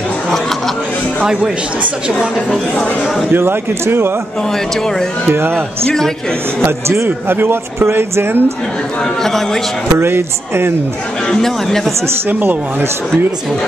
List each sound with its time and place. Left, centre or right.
1.2 s speech: centre
3.3 s speech: right
5.3 s speech: right
6.6 s a man's voice: right
7.1 s speech: right
9.2 s speech: centre
9.9 s speech: right
11.2 s speech: centre
12.3 s speech: right